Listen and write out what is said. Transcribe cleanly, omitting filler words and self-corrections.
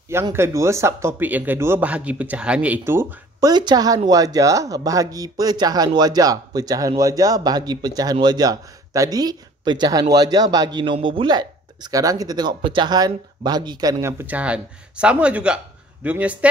Yang kedua, subtopik yang kedua, bahagi pecahan, iaitu pecahan wajar bahagi pecahan wajar. Pecahan wajar bahagi pecahan wajar. Tadi pecahan wajar bahagi nombor bulat. Sekarang kita tengok pecahan bahagikan dengan pecahan. Sama juga dia punya step.